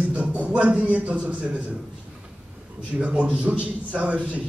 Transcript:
Dokładnie to, co chcemy zrobić. Musimy odrzucić całe wcześniejsze.